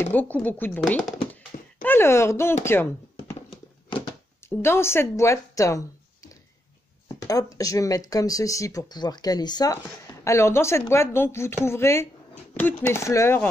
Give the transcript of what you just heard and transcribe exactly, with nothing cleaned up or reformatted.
Beaucoup, beaucoup de bruit. Alors, donc, dans cette boîte, hop, je vais me mettre comme ceci pour pouvoir caler ça. Alors, dans cette boîte, donc, vous trouverez toutes mes fleurs.